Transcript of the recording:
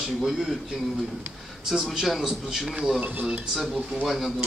Воюють, ті не воюють. Це, звичайно, спричинило це блокування дорог.